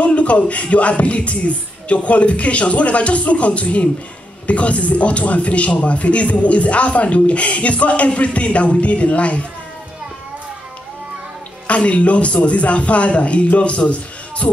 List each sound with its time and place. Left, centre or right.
0.0 s speech: left
11.6 s a man's voice: left